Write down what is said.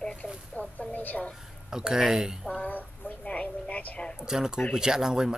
ប៉ុណ្ណេះឆើ OK មួយណាឯមួយណាឆើ។ អញ្ចឹងលោកគ្រូបញ្ជាក់ឡើងវិញ។